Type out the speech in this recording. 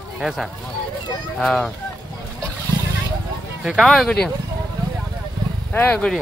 ହେ sir. ହଁ। ସେ କାଁ ଗୁଡ଼ି? ଏ ଗୁଡ଼ି।